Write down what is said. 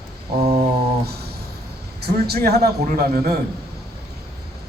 둘 중에 하나 고르라면은.